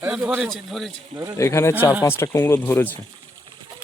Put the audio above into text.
ধরেছে ধরেছে। এখানে 4-5টা কুমড়ো ধরেছে।